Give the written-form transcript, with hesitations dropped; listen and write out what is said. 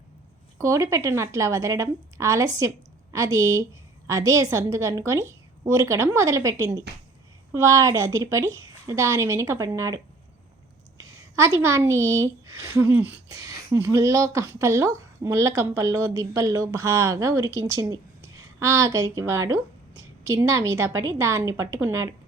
కోడిపెట్టను అట్లా వదలడం ఆలస్యం, అది అదే సందు కనుకొని ఉరకడం మొదలుపెట్టింది. వాడు అదిరిపడి దాని వెనుక పడినాడు. అది వాణ్ణి ముళ్ళ కంపల్లో దిబ్బల్లో బాగా ఉరికించింది. ఆఖరికి వాడు కింద మీద పడి దాన్ని పట్టుకున్నాడు.